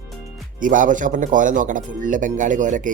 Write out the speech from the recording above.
ഈ ബാർബർ ഷോപ്പിന്റെ കോലം നോക്കണം, ഫുള്ള് ബംഗാളി കോലൊക്കെ.